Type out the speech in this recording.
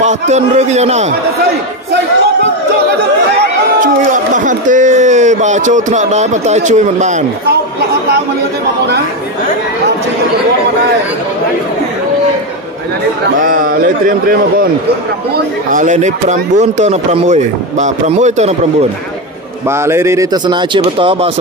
ប៉ះទិនឬក៏យ៉ាងណា ជួយអត់បានទេ បាទ ចូលថ្នាក់ដែរ ប៉ុន្តែជួយមិនបាន។ ឡើងមកលឿនទេបងប្អូនណា បាទ ជាយើងមកដែរ។ បាទ លេត្រៀមត្រៀមបងប្អូន ឥឡូវនេះ9ទៅនឹង6 បាទ 6ទៅនឹង9 បាទ លេរីទស្សនាជាបន្ត បាទ។